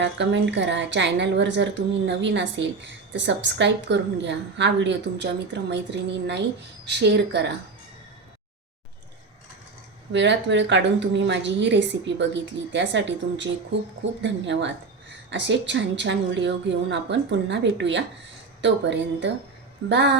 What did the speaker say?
Comment करा. चॅनलवर जर तुम्ही नवीन असेल तर सबस्क्राईब करून घ्या. हा व्हिडिओ तुमच्या मित्रमैत्रिणींनाही शेअर करा. वेळात वेळ काढून तुम्ही माझी ही रेसिपी बघितली त्यासाठी तुमचे खूप खूप धन्यवाद. असेच छान छान व्हिडिओ घेऊन आपण पुन्हा भेटूया. तोपर्यंत बाय.